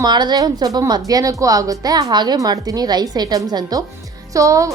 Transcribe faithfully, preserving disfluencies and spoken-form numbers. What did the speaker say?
ಮಾಡಿದ್ರೆ ಒಂದು ಸ್ವಲ್ಪ ಮಧ್ಯಾಹ್ನಕ್ಕೂ ಆಗುತ್ತೆ, ಹಾಗೆ ಮಾಡ್ತೀನಿ ರೈಸ್ ಐಟಮ್ಸ್ ಅಂತೂ. ಸೊ.